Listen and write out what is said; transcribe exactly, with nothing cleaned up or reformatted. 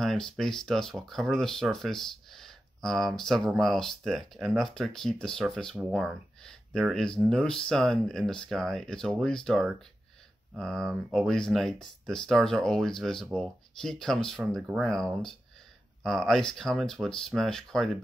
Space dust will cover the surface um, several miles thick, enough to keep the surface warm. There is no sun in the sky. It's always dark, um, always night. The stars are always visible. Heat comes from the ground. Uh, ice comets would smash quite a